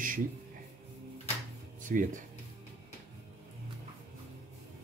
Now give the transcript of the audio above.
Цвет.